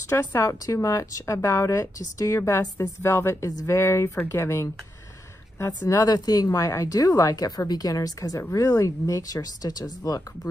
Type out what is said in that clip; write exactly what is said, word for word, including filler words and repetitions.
Stress out too much about it. Just do your best. This velvet is very forgiving. That's another thing why I do like it for beginners, because it really makes your stitches look